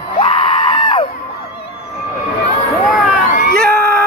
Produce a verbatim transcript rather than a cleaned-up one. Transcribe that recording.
Yeah!